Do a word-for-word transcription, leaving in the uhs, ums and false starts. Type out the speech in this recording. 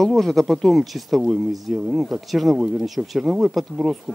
Положат, а потом чистовой мы сделаем. Ну как черновой, вернее, еще в черновой подброску.